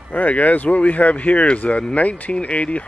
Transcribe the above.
Alright guys, what we have here is a 1980